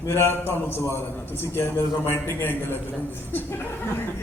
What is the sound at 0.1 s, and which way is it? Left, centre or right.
Speech, left.